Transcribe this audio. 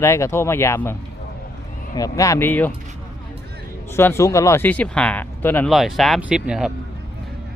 ได้ก็โทรมายามมึง ครับงามดีอยู่ ส่วนสูงก็145ตัวนั้น130เนี่ยครับ